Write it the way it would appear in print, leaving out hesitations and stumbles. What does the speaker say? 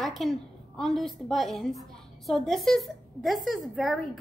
I can unloose the buttons. So this is very